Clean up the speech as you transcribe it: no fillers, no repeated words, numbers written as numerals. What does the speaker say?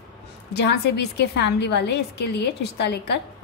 जहाँ से भी इसके फैमिली वाले इसके लिए रिश्ता लेकर।